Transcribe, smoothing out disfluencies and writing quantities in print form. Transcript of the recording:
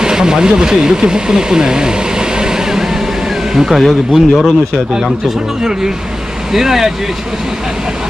한번 만져보세요. 이렇게 후끈후끈해. 그러니까 여기 문 열어 놓으셔야 돼, 양쪽으로. 설명서를 내놔야지.